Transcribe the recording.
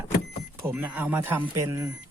ผมเอามาทำเป็น